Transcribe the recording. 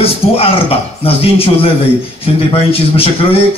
Zespół Arba. Na zdjęciu od lewej świętej pamięci Zbyszek Rojek.